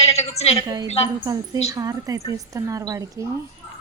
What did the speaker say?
ఇంకా ఇద్దరు కలిసి హారతి అయితే ఇస్తున్నారు వాడికి.